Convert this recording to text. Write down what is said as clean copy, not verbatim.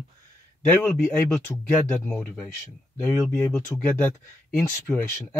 They will be able to get that motivation. They will be able to get that inspiration.